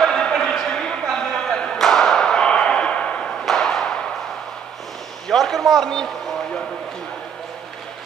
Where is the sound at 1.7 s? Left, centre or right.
Centre.